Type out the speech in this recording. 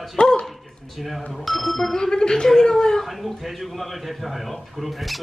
진행하도록 하겠습니다. 선배님 백현이 나와요. 한국 대중음악을 대표하여 그룹 엑소.